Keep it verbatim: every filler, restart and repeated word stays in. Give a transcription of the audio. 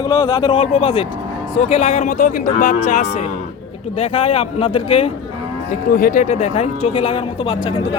এগুলো যাদের অল্প বাজেট, চোখে লাগার মতো কিন্তু বাচ্চা আছে। একটু দেখাই আপনাদেরকে, একটু হেঁটে হেঁটে দেখাই, চোখে লাগার মতো বাচ্চা কিন্তু।